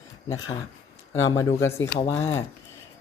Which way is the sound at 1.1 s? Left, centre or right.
Left.